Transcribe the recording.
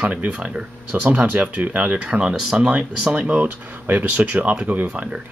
Viewfinder. So sometimes you have to either turn on the sunlight mode, or you have to switch to optical viewfinder.